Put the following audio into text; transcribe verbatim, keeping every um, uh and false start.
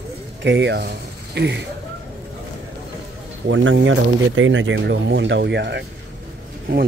Cái ờ 我能nhớ đâu để tới là chuyện luôn muốn đâu ya. Muốn.